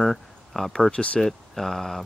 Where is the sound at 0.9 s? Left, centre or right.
Left.